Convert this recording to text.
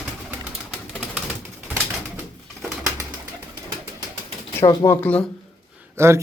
Çakmaklı. Erkek.